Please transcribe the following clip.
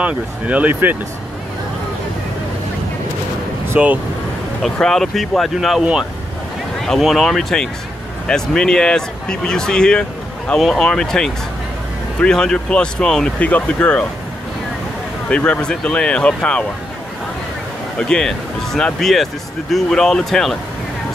Congress in LA Fitness. So, a crowd of people I do not want. I want army tanks. As many as people you see here, I want army tanks. 300 plus strong to pick up the girl. They represent the land, her power. Again, this is not BS. This is the dude with all the talent.